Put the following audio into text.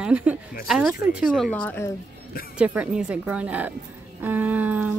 I listened to a lot of different music growing up.